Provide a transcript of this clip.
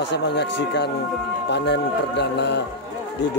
Saya menyaksikan panen perdana di